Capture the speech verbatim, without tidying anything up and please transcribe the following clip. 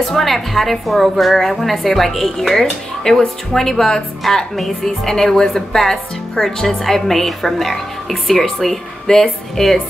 This one, I've had it for over, I want to say like eight years. It was twenty bucks at Macy's, and it was the best purchase I've made from there. Like seriously, this is